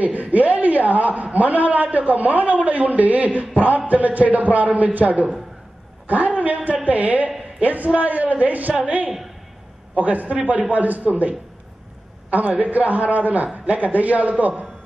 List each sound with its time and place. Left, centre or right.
0.0 s a man's voice: right